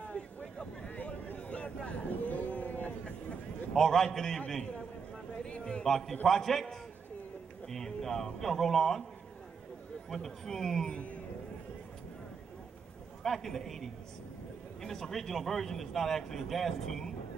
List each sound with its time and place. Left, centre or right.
0.0 s vehicle: left
0.8 s a sound: left
3.7 s speech: centre
5.4 s a sound: left
5.9 s speech: centre
10.0 s speech: centre
13.2 s speech: centre